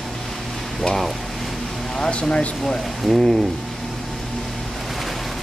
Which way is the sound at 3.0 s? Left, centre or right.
Centre.